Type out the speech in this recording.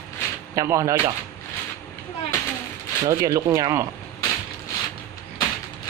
ញ៉ាំអស់នៅចុះនៅទៀតលុកញ៉ាំ។